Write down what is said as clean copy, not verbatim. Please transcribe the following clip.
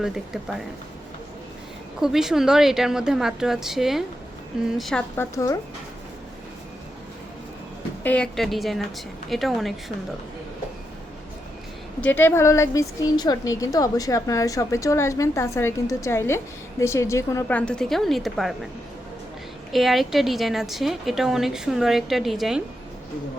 দেখতে পারেন, খুবই সুন্দর। এটার মধ্যে মাত্র আছে 7 পাথর। এই একটা ডিজাইন আছে, এটা অনেক সুন্দর। যেটাই ভালো লাগবে স্ক্রিনশট নিয়ে কিন্তু অবশ্যই আপনারা শপে চলে আসবেন। তাছাড়া কিন্তু চাইলে দেশের যে কোনো প্রান্ত থেকেও নিতে পারবেন। এই আরেকটা ডিজাইন আছে, এটা অনেক সুন্দর একটা ডিজাইন।